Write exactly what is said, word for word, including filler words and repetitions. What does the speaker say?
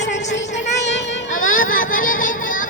सांगशील का नाही? अवा, बाजारला जायचं.